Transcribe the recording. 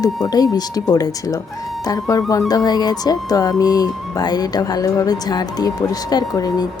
দুপোটাই বৃষ্টি পড়েছিল, তারপর বন্ধ হয়ে গেছে। তো আমি বাইরেটা ভালোভাবে ঝাড় দিয়ে পরিষ্কার করে নিচ্ছি।